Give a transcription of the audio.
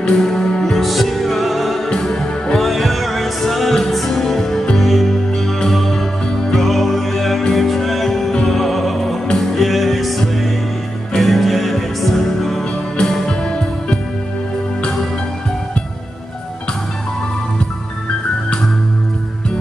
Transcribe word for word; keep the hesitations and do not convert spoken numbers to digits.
Shira.